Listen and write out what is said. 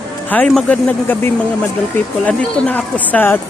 Hi, magandang gabi mga madlang people. Andito na ako sa